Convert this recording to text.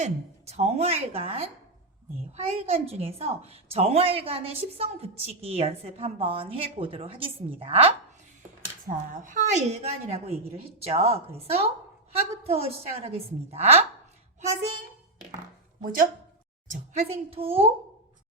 정화일간, 네, 화일간 중에서 정화일간의 십성 붙이기 연습 한번 해보도록 하겠습니다. 자, 화일간이라고 얘기를 했죠. 그래서 화부터 시작을 하겠습니다. 화생, 뭐죠? 그렇죠. 화생토.